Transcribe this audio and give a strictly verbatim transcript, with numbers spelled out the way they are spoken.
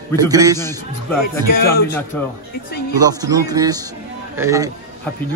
Hey, With the Chris. Vengeance, it's back like a Terminator. Good afternoon, Chris. Hey. Happy New.